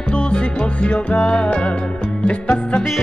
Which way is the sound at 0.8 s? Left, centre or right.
Left.